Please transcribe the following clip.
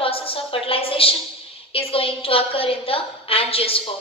Process of fertilization is going to occur in the angiosperm.